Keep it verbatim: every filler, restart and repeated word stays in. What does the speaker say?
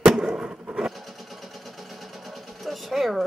This hair.